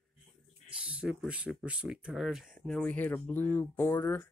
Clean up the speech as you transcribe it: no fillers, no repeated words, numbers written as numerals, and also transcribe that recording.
Super, super sweet card. And then we hit a blue border.